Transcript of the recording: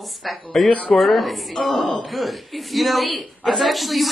Speckles. Are you a squirter? Oh, good. You know, I've actually.